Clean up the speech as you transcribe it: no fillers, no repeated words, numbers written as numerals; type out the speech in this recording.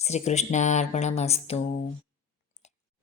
Shri કૃષ્ણાર્પણમસ્તુ.